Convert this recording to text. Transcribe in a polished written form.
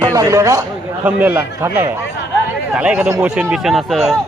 लागले का? थंबनेलला घातलाय काय? झाला एखादं मोशन बिशन असं.